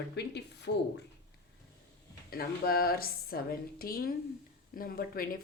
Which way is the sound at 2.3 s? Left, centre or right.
Left.